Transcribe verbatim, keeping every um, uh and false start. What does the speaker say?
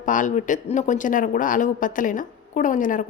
பால் விட்டு இன்னும் கொஞ்சம் நேரம் கூட அளவு பத்தலைன்னா கூட கொஞ்சம் நேரம்.